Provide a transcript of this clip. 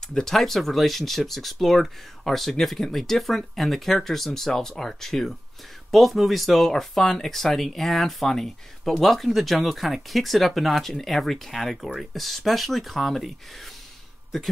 The types of relationships explored are significantly different, and the characters themselves are too. Both movies, though, are fun, exciting, and funny. But Welcome to the Jungle kind of kicks it up a notch in every category, especially comedy. The